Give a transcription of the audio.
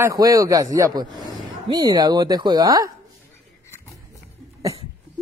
Juego que hace, ya pues. Mira cómo te juega, ¿ah?